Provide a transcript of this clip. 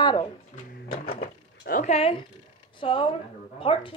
Battle. Okay, so part 2.